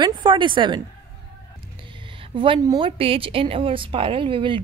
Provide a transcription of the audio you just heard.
47. One more page in our spiral we will